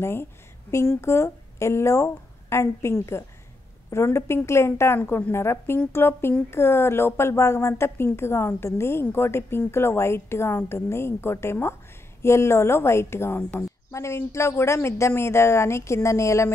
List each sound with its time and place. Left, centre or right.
0.0 s a woman's voice: left